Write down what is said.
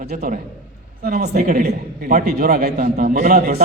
ರಜತ್ ಅವರೇ. ಸರ್, ನಮಸ್ತೆ. ಈ ಕಡೆ. ಹೇಳಿ, ಹೇಳಿ. ಪಾರ್ಟಿ ಜೋರಾಗಾಯ್ತಾ ಅಂತ ಮೊದಲ ದೊಡ್ಡ.